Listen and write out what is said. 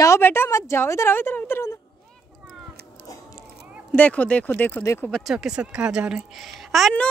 जाओ बेटा, मत जाओ, इधर आओ, इधर आओ, इधर आओ। देखो देखो देखो देखो बच्चों के साथ कहाँ जा रहे हैं। अन्नू।